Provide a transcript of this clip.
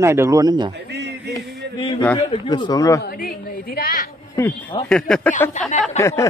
Này được luôn đấy nhỉ? Rồi, cứ xuống rồi. Đi đã.